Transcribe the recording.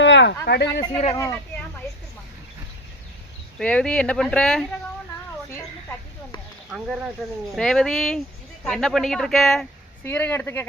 கடுகு சீரகம். ரேவதி என்ன பண்ற? அங்க இருந்தா. ரேவதி என்ன பண்ணிக்கிட்டு இருக்க? சீரகம் எடுத்துக்க.